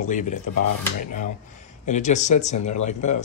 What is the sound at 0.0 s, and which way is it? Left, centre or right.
Speech, left.